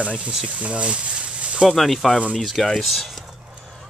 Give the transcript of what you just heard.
1969. $12.95 on these guys.